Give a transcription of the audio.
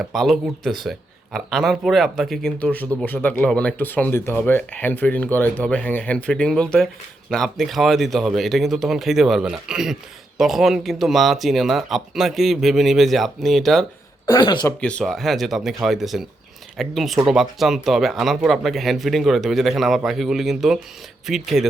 পালক উঠতেছে। আর আনার পরে আপনাকে কিন্তু শুধু বসে থাকলে হবে না, একটু শ্রম দিতে হবে, হ্যান্ড ফিডিং করাইতে হবে। হ্যান্ড ফিডিং বলতে না আপনি খাওয়াই দিতে হবে, এটা কিন্তু তখন খাইতে পারবে না। তখন কিন্তু মা চিনে না, আপনাকেই ভেবে নিবে যে আপনি এটার সব কিছু, হ্যাঁ, যেহেতু আপনি খাওয়াইতেছেন। একদম ছোটো বাচ্চা আনতে হবে, আনার পর আপনাকে হ্যান্ড ফিডিং করাইতে হবে। যে দেখেন আমার পাখিগুলি কিন্তু ফিড খাইতেছে।